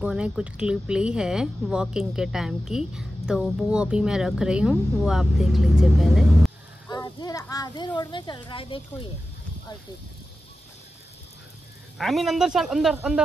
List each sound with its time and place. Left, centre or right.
0.0 s speech: centre
6.9 s speech: centre
12.0 s speech: centre